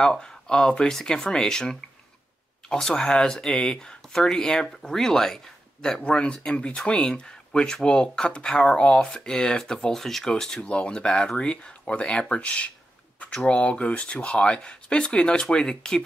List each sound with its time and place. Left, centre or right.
0.0 s speech: centre
10.3 s speech: centre